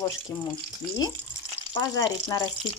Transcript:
Ложки муки, пожарить на растительном.